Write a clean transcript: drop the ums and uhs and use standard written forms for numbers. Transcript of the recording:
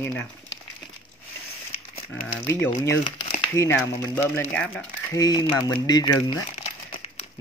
Như nào? Ví dụ như khi nào mà mình bơm lên cái app đó, khi mà mình đi rừng á.